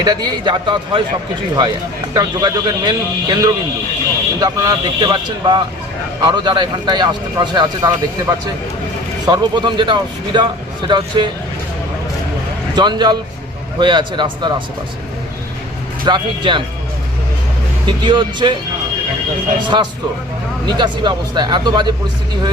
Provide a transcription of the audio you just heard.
এটা দিয়েই যাতায়াত হয়, সব কিছুই হয়, একটা যোগাযোগের মেন কেন্দ্রবিন্দু। কিন্তু আপনারা দেখতে পাচ্ছেন বা আরও যারা এখানটায় আশেপাশে আছে তারা দেখতে পাচ্ছে, সর্বপ্রথম যেটা অসুবিধা সেটা হচ্ছে জঞ্জাল হয়ে আছে রাস্তার আশেপাশে, ট্রাফিক জ্যাম। তৃতীয় হচ্ছে স্বাস্থ্য, নিকাশি ব্যবস্থা এত বাজে পরিস্থিতি হয়ে।